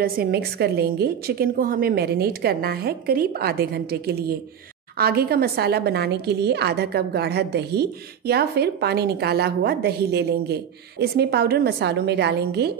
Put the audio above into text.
से मिक्स कर लेंगे। चिकन को हमें मैरिनेट करना है करीब आधे घंटे के लिए। आगे का मसाला बनाने के लिए आधा कप गाढ़ा दही या फिर पानी निकाला हुआ दही ले लेंगे। इसमें पाउडर मसालों में डालेंगे।